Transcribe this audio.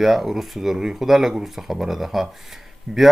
بیا وروسته ضروري، خو دا لږ وروسته خبره ده. ښه، بیا.